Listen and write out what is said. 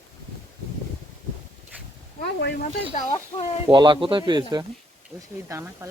ওই মাথায় যাওয়ার সময় কলা কোথায় পেয়েছে? ওই সেই দানা কলা।